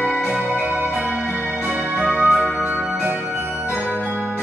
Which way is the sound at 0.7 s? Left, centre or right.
Right.